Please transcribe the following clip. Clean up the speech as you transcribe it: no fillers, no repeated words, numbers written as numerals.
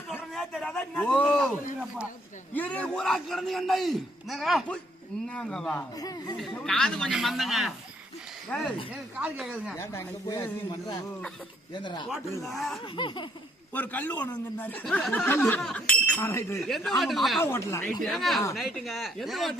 சொல்றேனே தெரியாதா என்ன? ஓ. இரு ஊரா கிடந்து என்னை. என்னங்க? என்னங்கவா? காது கொஞ்சம் மந்தங்க. ஏய், எனக்கு காது கேட்காதுங்க. ஏன்டா அங்க போய் அசிங்கம் பண்ற? ஏந்திரா. ஹோட்டல்ல ஒரு கல்லு ஒண்ணு. கல்லு. ஆ, ரைட்டு. எந்த ஹோட்டல்ல? அப்பா ஹோட்டல்ல. நைட்டுங்க. எந்த?